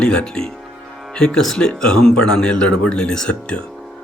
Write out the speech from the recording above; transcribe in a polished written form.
घातली. हे कसले अहमपणाने लडबडलेले सत्य!